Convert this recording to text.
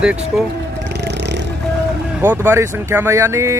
देख सको बहुत भारी संख्या में, यानी।